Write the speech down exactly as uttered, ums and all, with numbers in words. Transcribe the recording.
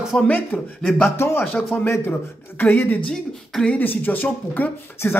Fois mettre les bâtons, à chaque fois mettre, créer des digues, créer des situations pour que ces